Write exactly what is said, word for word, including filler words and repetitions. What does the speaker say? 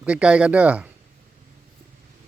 ใกล้ๆกันเด้อ